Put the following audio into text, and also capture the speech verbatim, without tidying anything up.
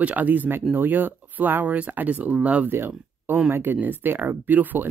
which are these magnolia flowers. I just love them. Oh my goodness, they are beautiful.